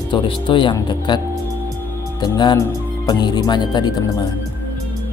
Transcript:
Resto yang dekat dengan pengirimannya tadi teman-teman.